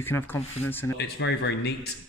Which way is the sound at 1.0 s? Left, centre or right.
Left.